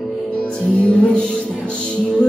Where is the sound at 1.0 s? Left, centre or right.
Left.